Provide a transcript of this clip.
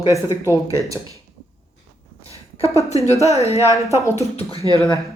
Estetik dolgu gelecek. Kapatınca da yani tam oturttuk yerine.